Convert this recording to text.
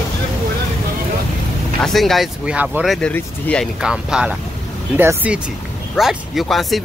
I think, guys, we have already reached here in Kampala, in the city, right? You can see.